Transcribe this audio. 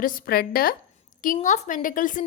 ഒരു spread. King of പെൻറ്റക്കിൾസിന്റെ.